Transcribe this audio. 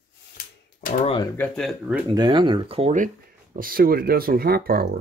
All right, I've got that written down and recorded. Let's see what it does on high power.